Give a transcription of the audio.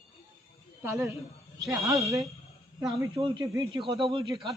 তাহলে সে হাসবে। আমি চলছি ফিরছি, কথা বলছি, খাচ্ছি।